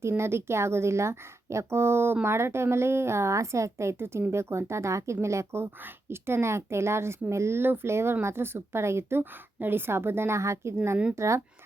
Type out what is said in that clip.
ತಿನ್ನೋದಕ್ಕೆ ಆಗೋದಿಲ್ಲ. ಯಾಕೋ ಮಾಡೋ ಟೈಮಲ್ಲಿ ಆಸೆ ಆಗ್ತಾಯಿತ್ತು ತಿನ್ನಬೇಕು ಅಂತ. ಅದು ಹಾಕಿದ ಮೇಲೆ ಯಾಕೋ ಇಷ್ಟನೇ ಆಗ್ತಾಯಿಲ್ಲ. ಆದರೆ ಸ್ಮೆಲ್ಲು ಫ್ಲೇವರ್ ಮಾತ್ರ ಸೂಪರಾಗಿತ್ತು. ನೋಡಿ, ಸಾಬುದಾನ ಹಾಕಿದ ನಂತರ.